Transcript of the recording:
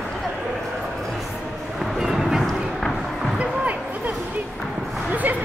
Давай, вот так, смотри. Ну, сейчас.